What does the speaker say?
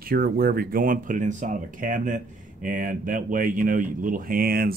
Secure it wherever you're going, put it inside of a cabinet, and that way, you know, your little hands.